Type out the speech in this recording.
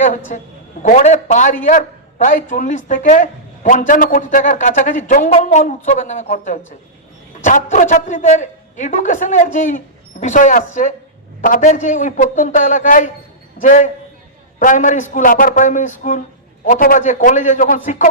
হচ্ছে। গড়ে পার ইয়ার প্রায় 40 থেকে 55 কোটি টাকার কাছাকাছি জঙ্গলমহল উৎসবের নামে খরচা হচ্ছে। ছাত্রছাত্রীদের এডুকেশনের যেই বিষয় আসছে, তাদের যে ওই প্রত্যন্ত এলাকায় যে primary school, upper primary school অথবা যে কলেজে যখন শিক্ষক